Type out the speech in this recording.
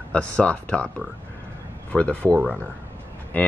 A Softopper for the 4Runner.